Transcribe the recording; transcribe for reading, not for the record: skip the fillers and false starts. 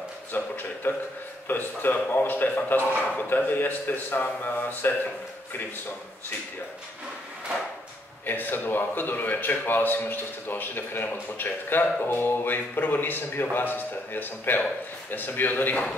Za početak. To jest, ono što je fantastično kod tebe jeste sam setting Crimson City-a. E sad ovako, dobro veče, hvala svima što ste došli, da krenemo od početka. Ovaj, prvo nisam bio basista, ja sam pevao. Ja sam bio od onih.